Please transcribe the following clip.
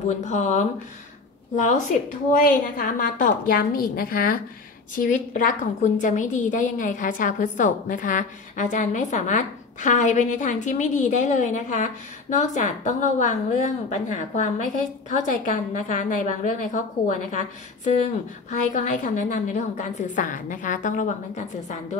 บูรณ์พร้อม แล้ว10ถ้วยนะคะ มาตอกย้ำอีกนะคะ ชีวิตรักของคุณจะไม่ดีได้ยังไงคะชาวพฤษภนะคะ อาจารย์ไม่สามารถทายไปในทางที่ไม่ดีได้เลยนะคะ นอกจากต้องระวังเรื่องปัญหาความไม่เข้าใจกันนะคะ ในบางเรื่องในครอบครัวนะคะ ซึ่งไพ่ก็ให้คำแนะนำในเรื่องของการสื่อสารนะคะ ต้องระวังเรื่องการสื่อสารด้วย